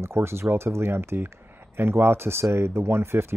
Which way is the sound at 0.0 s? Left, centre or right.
Right.